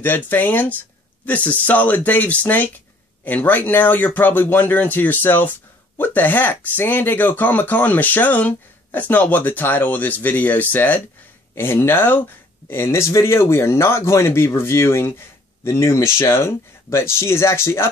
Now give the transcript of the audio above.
Dead fans, this is Solid Dave Snake, and right now you're probably wondering to yourself, what the heck, San Diego Comic-Con Michonne? That's not what the title of this video said. And no, in this video we are not going to be reviewing the new Michonne, but she is actually up